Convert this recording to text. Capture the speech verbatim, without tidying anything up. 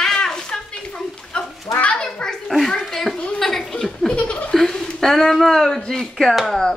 Wow, something from wow. Other person's birthday party. An emoji cup.